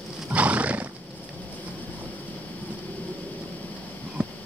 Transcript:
(no speech)